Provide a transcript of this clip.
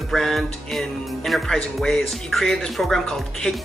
Brand in enterprising ways. He created this program called Cake.